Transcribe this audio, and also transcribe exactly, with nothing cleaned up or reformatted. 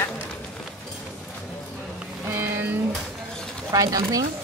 And fried dumpling.